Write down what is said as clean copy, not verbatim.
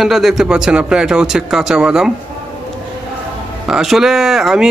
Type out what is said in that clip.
দেখতে পাচ্ছেন আপনারা, এটা হচ্ছে কাঁচা বাদাম। আসলে আমি